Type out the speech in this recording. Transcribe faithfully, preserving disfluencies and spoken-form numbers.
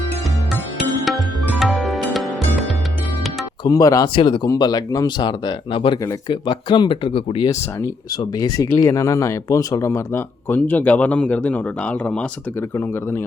கும்ப ராசி அல்லது கும்ப லக்னம் சார்ந்த நபர்களுக்கு வக்ரம் பெற்றிருக்கக்கூடிய சனி. ஸோ பேசிக்கலி என்னென்னா, நான் எப்பவும் சொல்கிற மாதிரி தான், கொஞ்சம் கவனம்ங்கிறது இன்னும் ஒரு நாலரை மாதத்துக்கு இருக்கணுங்கிறது நீங்கள்.